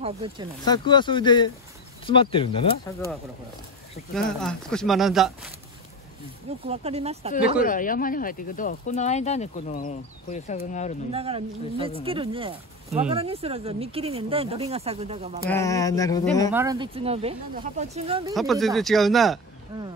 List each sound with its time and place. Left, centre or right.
0.0 s speech: centre
0.7 s speech: centre
6.7 s speech: centre
7.6 s speech: left
11.1 s speech: centre
15.5 s speech: centre
16.5 s speech: centre
18.3 s speech: centre
19.7 s speech: centre